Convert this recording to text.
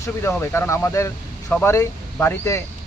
অসুবিধা হবে, কারণ আমাদের সবারই বাড়িতে।